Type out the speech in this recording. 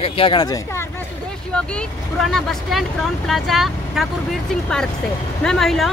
क्या कहना चाहेंगे? नमस्कार, मैं सुदेश योगी, पुराना bus stand, Crowne Plaza, Thakur Bir Singh park से। मैं महिलाओं।